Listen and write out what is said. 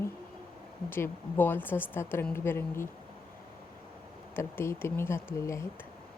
जे बॉल्स असतात रंगीबेरंगी, तर ते इथे मी घातलेले आहेत.